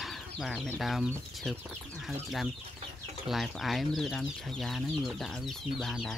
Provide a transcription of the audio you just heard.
បាទមានដើមឈើហើយដើមផ្លែផ្អែមឬដើមឆាយាហ្នឹងយកដាក់ឲ្យវាស៊ីបានដែរ។